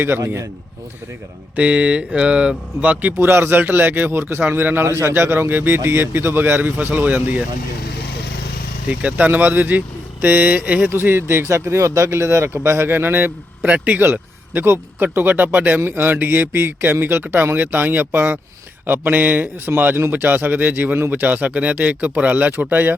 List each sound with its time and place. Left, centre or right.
1.5 s speech: centre
3.2 s speech: right
8.9 s speech: centre
10.9 s speech: right